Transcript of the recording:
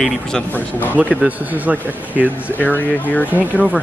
80% the price of one. Look at this. This is like a kid's area here. Can't get over